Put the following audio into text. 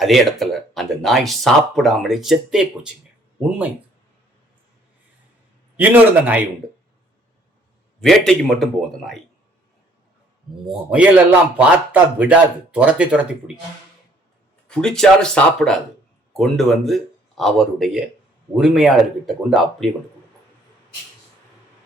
அதே இடத்துல அந்த நாய் சாப்பிடாமலே செத்தே போச்சுங்க. உண்மை. இன்னொரு அந்த நாய் உண்டு, வேட்டைக்கு மட்டும் போகும் அந்த நாய். முயலெல்லாம் பார்த்தா விடாது, துரத்தி துரத்தி பிடிக்கும். பிடிச்சாலும் சாப்பிடாது. கொண்டு வந்து அவருடைய உரிமையாளர்கிட்ட கொண்டு அப்படியே கொண்டு கொடுக்கும்.